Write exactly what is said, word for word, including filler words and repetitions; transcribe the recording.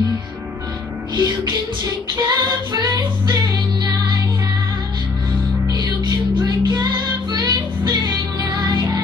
You can take everything I have. You can break everything I